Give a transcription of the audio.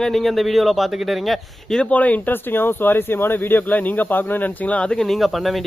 நீங்க இந்த வீடியோல பாத்துக்கிட்டு இருக்கீங்க. இது போல இன்ட்ரெஸ்டிங்காகவும் சுவாரஸ்யமான வீடியோக்களை நீங்க பார்க்கணும்னு நினைச்சீங்களா, அதுக்கு நீங்க பண்ண வேண்டிய